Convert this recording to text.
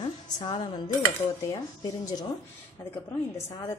சாதம் வந்து ஒத்த ஒத்தையாக பிரிஞ்சிரும். அதுக்கப்புறம் இந்த சாதத்தை